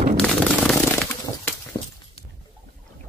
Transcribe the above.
(no speech)